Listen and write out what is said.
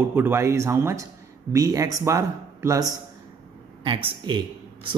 Output Y is how much? Bx bar plus XA. So